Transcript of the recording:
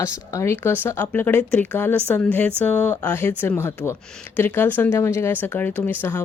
आणि कसं आपल्याकडे त्रिकाल संध्येचं आहेच आहे महत्त्व. त्रिकाल संध्या म्हणजे काय, सकाळी तुम्ही 6.